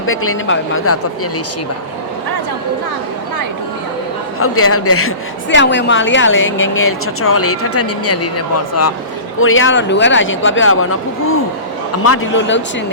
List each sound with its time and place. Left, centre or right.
0.0 s a woman's voice: left
4.4 s a woman's voice: left
12.0 s a woman's voice: left